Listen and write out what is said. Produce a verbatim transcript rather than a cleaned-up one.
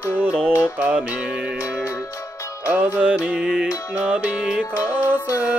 黒髪風になびかせ。